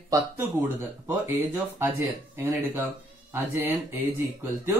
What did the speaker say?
10 കൂടുതൽ. അപ്പോ age of Ajayan എങ്ങനെ എടുക്കാം? Ajayan age equal to